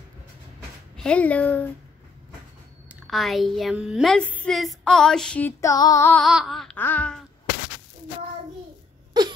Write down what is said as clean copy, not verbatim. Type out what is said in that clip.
Hello, I am Mrs. Ashita.